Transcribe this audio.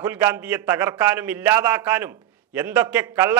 രാഹുൽ ഗാന്ധിയെ തകർക്കാനും ഇല്ലാതാക്കാനും എന്തൊക്കെ കള്ള